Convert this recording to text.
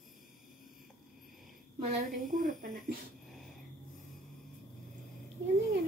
Mä löydän kurpana.